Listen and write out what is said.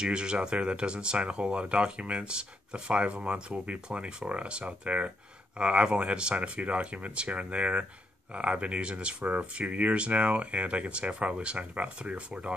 Users out there that doesn't sign a whole lot of documents, the 5 a month will be plenty for us out there. I've only had to sign a few documents here and there. I've been using this for a few years now, and I can say I've probably signed about 3 or 4 documents.